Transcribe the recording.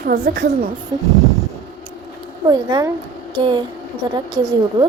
Fazla kalın olsun. Bu yüzden G olarak yazıyoruz.